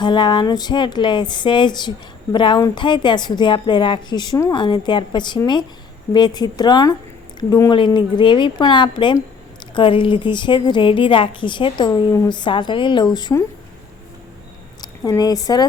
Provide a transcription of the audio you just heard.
હલાવવાનું છે, એટલે સહેજ બ્રાઉન થાય ત્યાં સુધી આપણે રાખીશું. અને ત્યાર પછી મેં 2થી 3 ડુંગળીની ગ્રેવી પણ આપણે કરી લીધી છે, રેડી રાખી છે, તો એ હું સાતળી લઉં છું અને સરસ.